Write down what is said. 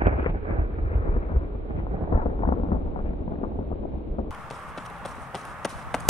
(no speech)